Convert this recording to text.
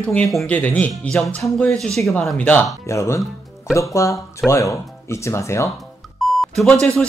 통해 공개되니 이 점 참고해 주시기 바랍니다. 여러분, 구독과 좋아요 잊지 마세요. 두 번째 소식.